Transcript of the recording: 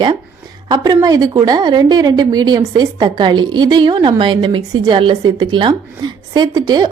அப்புறமா இது கூட ரெண்டே ரெண்டு மீடியம் சைஸ் தக்காளி, இதையும் நம்ம இந்த மிக்சி ஜாரில் சேர்த்துக்கலாம். சேர்த்துட்டு